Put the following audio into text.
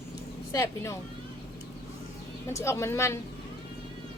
แซ่บพี่น้อง มันจะออกมันๆ